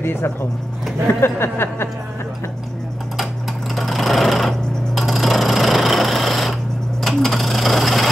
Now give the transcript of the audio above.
This at home.